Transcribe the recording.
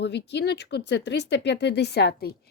Відтіночку це 350.